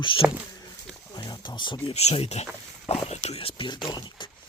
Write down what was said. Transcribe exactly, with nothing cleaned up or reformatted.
Puszczę, a ja tam sobie przejdę. Ale tu jest pierdolnik.